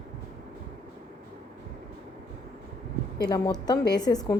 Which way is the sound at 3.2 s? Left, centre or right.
Centre.